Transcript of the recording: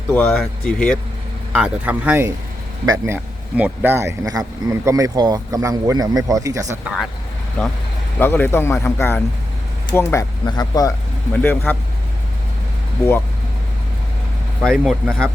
ตัว GPS อาจจะทำให้แบตเนี่ยหมดได้นะครับ มันก็ไม่พอกำลังโวลต์เนี่ยไม่พอที่จะสตาร์ทเนาะเราก็เลยต้องมาทำการ พ่วงแบตนะครับ ก็เหมือนเดิมครับ บวก ไฟหมดนะครับ